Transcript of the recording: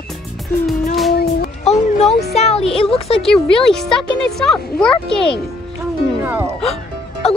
No. Oh no, Sally, it looks like you're really stuck and it's not working. Oh no.